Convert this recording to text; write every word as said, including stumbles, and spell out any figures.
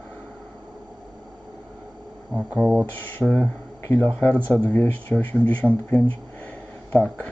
Około trzy kiloherce, dwieście osiemdziesiąt pięć. Tak.